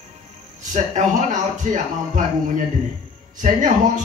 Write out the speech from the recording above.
Sɛ ɛhɔ na wote a, ma mpaebɔ mu nyɛ dene. Sɛ ɛnyɛ hɔ.